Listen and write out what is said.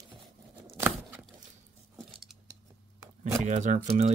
If you guys aren't familiar